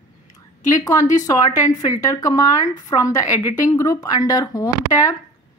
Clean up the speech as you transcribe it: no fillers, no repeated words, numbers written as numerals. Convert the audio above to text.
Click on the sort and filter command from the editing group under Home tab.